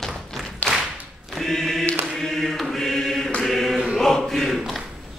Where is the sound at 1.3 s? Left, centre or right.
Centre.